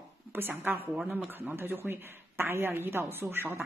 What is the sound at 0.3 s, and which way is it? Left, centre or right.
A woman's voice, right.